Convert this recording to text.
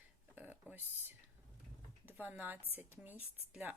Ось 12 місць для